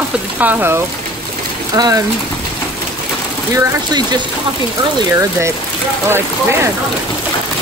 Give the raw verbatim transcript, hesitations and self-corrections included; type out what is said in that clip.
Off of the Tahoe. Um, we were actually just talking earlier that, like, man,